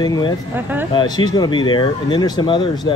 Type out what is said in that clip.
With. She's going to be there, and then there's some others.